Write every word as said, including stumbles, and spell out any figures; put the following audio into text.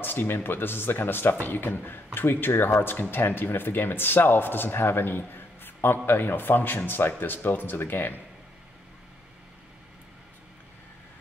Steam input. This is the kind of stuff that you can tweak to your heart's content, even if the game itself doesn't have any um, uh, you know, functions like this built into the game.